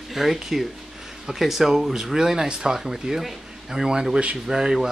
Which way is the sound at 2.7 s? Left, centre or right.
Centre.